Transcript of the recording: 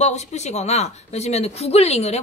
하고 싶으시거나 그러시면 구글링을.